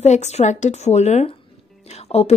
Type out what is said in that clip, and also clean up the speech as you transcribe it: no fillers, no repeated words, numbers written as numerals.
The extracted folder, open.